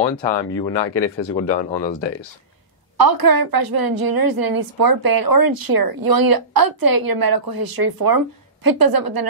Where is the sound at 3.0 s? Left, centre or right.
Right.